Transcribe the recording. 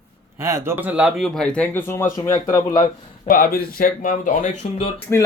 হ্যাঁ। লাভ you ভাই, thank you so much. Sumi Akter আপু, লাভ। আবির শেখ মাহমুদ, অনেক সুন্দর।